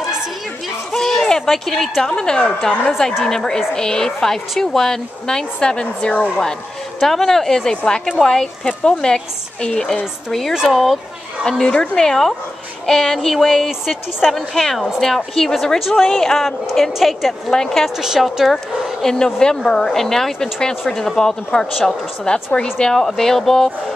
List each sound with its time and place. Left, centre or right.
0.9 s a sound: centre
1.5 s a woman's voice: centre
2.0 s a woman's voice: centre
7.0 s a woman's voice: centre
10.5 s speech: centre
11.6 s a woman's voice: centre
14.3 s a woman's voice: centre
17.9 s a woman's voice: centre
19.9 s a woman's voice: centre